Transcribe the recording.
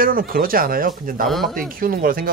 실제로는 그러지 않아요. 그냥 나무 막대기 키우는 거라 생각.